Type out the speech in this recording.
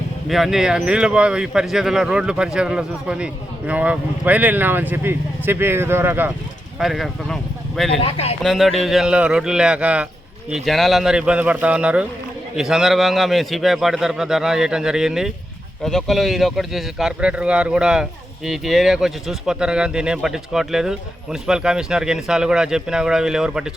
మేము అన్ని నీళ్ళ పరిశోధనలు, రోడ్లు పరిశోధనలు చూసుకొని మేము బయలుదేరినామని చెప్పి సిపిఐ ద్వారా కార్యకర్తలు బయలుదేరి. 19వ డివిజన్లో రోడ్లు లేక ఈ జనాలందరూ ఇబ్బంది పడతా ఉన్నారు. ఈ సందర్భంగా మేము సిపిఐ పార్టీ తరఫున ధర్నా చేయడం జరిగింది. ప్రతి ఒక్కరు ఇది ఒక్కటి చూసి కార్పొరేటర్ గారు కూడా ఈ ఏరియాకి వచ్చి చూసిపోతారు కానీ దీన్ని ఏం పట్టించుకోవట్లేదు. మున్సిపల్ కమిషనర్కి ఎన్నిసార్లు కూడా చెప్పినా కూడా వీళ్ళు ఎవరు పట్టించుకో.